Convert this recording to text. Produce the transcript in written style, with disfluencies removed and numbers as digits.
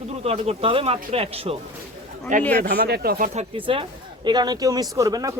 দ্রুত অর্ডার করতে হবে, মাত্র 100। একবারে ধামাকা একটা অফার থাকতেছে, এই কারণে কেউ মিস করবেন না।